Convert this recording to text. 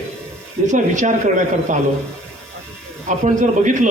याचा विचार करण्याकरता आलो. आपण जर बघितलं.